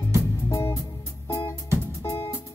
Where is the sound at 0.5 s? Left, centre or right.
Left.